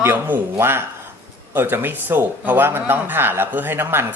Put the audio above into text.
เดี๋ยวหมูอ่ะจะไม่สุก เพราะว่ามันต้องผ่าแล้วเพื่อให้น้ำมัน